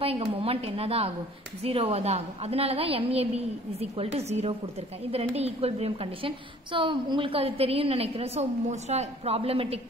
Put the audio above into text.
இங்கே மொமெண்ட் என்ன தான் ஆகும்? ஜீரோவாக தான் ஆகும். அதனால தான் MAB is equal to 0 கொடுத்துருக்கேன். இது ரெண்டு equilibrium condition. So உங்களுக்கு அது தெரியும்னு நினைக்கிறேன். ஸோ மோஸ்ட்டாக ப்ராப்ளமேட்டிக்.